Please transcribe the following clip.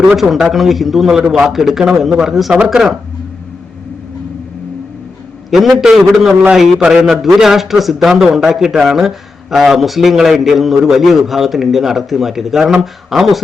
ഭൂരിപക്ഷം ഉണ്ടാക്കണമെങ്കിൽ ഹിന്ദു എന്നുള്ളൊരു വാക്ക് എടുക്കണം എന്ന് പറഞ്ഞത് സവർക്കറാണ്. എന്നിട്ട് ഇവിടുന്നുള്ള ഈ പറയുന്ന ദ്വിരാഷ്ട്ര സിദ്ധാന്തം ഉണ്ടാക്കിയിട്ടാണ് മുസ്ലിങ്ങളെ ഇന്ത്യയിൽ നിന്ന് ഒരു വലിയ വിഭാഗത്തിന് ഇന്ത്യയിൽ നിന്ന് അടർത്തി മാറ്റിയത്. കാരണം ആ